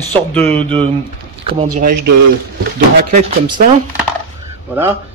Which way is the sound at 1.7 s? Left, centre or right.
Right.